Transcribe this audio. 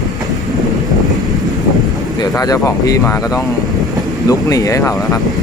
เดี๋ยวถ้าเจ้าของที่มาก็ต้อง ลุกหนีให้เขานะครับ